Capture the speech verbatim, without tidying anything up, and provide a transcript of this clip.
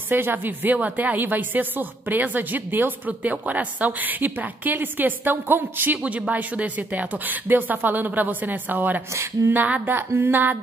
Você já viveu até aí vai ser surpresa de Deus para o teu coração e para aqueles que estão contigo debaixo desse teto. Deus está falando para você nessa hora: nada, nada.